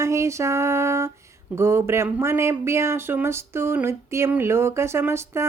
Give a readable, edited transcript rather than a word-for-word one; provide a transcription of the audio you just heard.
మహిషా. గోబ్రహ్మణేభ్య సుమస్తు నిత్యం లోక సమస్త.